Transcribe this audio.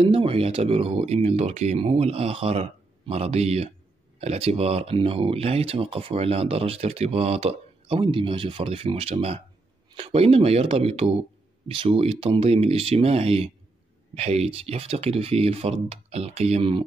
النوع يعتبره إميل دوركيم هو الآخر مرضي، على اعتبار أنه لا يتوقف على درجة ارتباط أو اندماج الفرد في المجتمع، وإنما يرتبط بسوء التنظيم الاجتماعي، بحيث يفتقد فيه الفرد القيم.